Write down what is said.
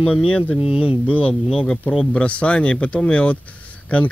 Момент, ну, было много проб бросания, и потом я вот.